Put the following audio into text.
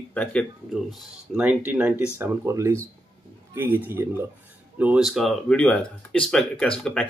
Packet जो 1997 को release की गई थी, ये मतलब जो इसका वीडियो आया था इस कैसेट का।